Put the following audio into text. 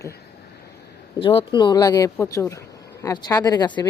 যত্ন লাগে প্রচুর। আর ছাদের গাছে।